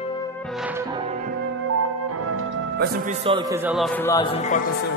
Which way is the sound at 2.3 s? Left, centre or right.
Right.